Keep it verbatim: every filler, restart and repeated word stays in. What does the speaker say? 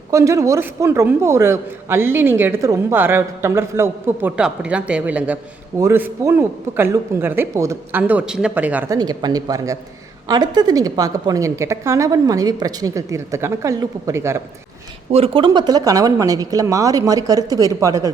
கொஞ்சம் ஒரு ஸ்பூன், ரொம்ப ஒரு அள்ளி நீங்கள் எடுத்து ரொம்ப அரை டம்ளர் ஃபுல்லாக உப்பு போட்டு அப்படிலாம் தேவையில்லைங்க. ஒரு ஸ்பூன் உப்பு, கல்லுப்புங்கிறதே போதும். அந்த ஒரு சின்ன பரிகாரத்தை நீங்கள் பண்ணி பாருங்கள். அடுத்தது நீங்கள் பார்க்க போனீங்கன்னு கேட்டால் கணவன் மனைவி பிரச்சனைகள் தீர்றதுக்கான கல்லுப்பு பரிகாரம். ஒரு குடும்பத்தில் கணவன் மனைவிக்குள்ள மாறி மாறி கருத்து வேறுபாடுகள்.